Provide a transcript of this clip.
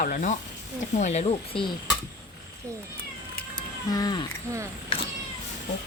แล้วเนาะจักหน่วยแล้วลูกสี่ สี่ ห้า ห้า หก